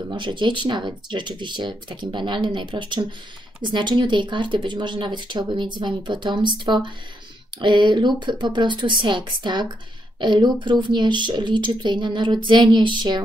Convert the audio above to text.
może dzieci nawet rzeczywiście w takim banalnym, najprostszym znaczeniu tej karty, być może nawet chciałby mieć z Wami potomstwo lub po prostu seks, tak? Lub również liczy tutaj na narodzenie się.